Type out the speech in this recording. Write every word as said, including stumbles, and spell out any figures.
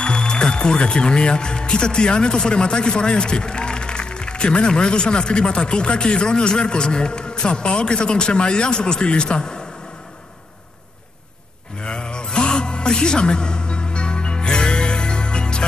Κακούργα κοινωνία, κοίτα τι άνετο φορεματάκι φοράει αυτή. Και εμένα μου έδωσαν αυτή την πατατούκα και ιδρώνει ο σβέρκος μου. Θα πάω και θα τον ξεμαλιάσω το στυλίστα. Α, αρχίσαμε.